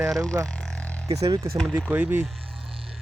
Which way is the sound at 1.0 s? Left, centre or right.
Right.